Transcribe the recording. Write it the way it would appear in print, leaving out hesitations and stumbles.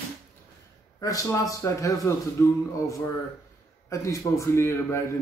Er is de laatste tijd heel veel te doen over etnisch profileren bij de